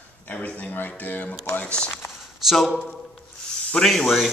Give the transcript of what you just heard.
Everything right there, my bikes. So, but anyway,